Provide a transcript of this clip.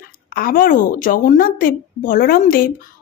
আবারও জগন্নাথ দেব, বলরাম দেব।